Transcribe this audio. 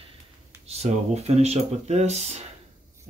So we'll finish up with this.